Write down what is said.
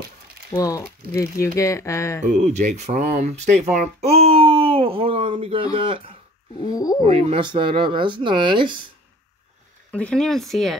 Well, did you get a... Ooh, Jake Fromm. State Farm. Ooh, hold on. Let me grab that. Ooh. Before you mess that up. That's nice. They can't even see it.